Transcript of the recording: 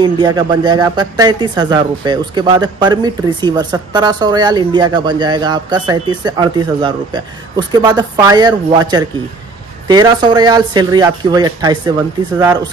India का बन जाएगा आपका 33,000 रुपये। उसके बाद परमिट रिसीवर 1700 रियाल, इंडिया का बन जाएगा आपका 37 से 38,000 रुपये। उसके बाद फायर वॉचर की 1300 रियाल, सैलरी आपकी वही 28 से 29,000।